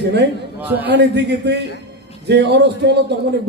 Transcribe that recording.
Sinai. So ani digi twi je oro stall o tongmani.